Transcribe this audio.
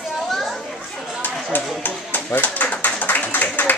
What? Okay.